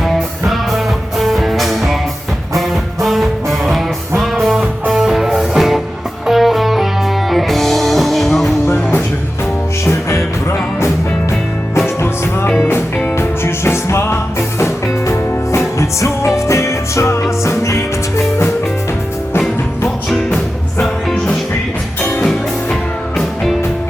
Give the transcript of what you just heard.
Choć nam będzie siebie brak, choć poznamy ciszy smak, nie cofnie czasu nikt, gdy w oczy zajrzy świt.